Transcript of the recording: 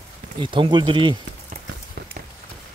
이 덩굴들이.